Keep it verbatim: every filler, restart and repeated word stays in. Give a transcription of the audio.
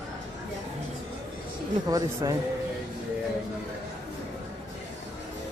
Look over this side.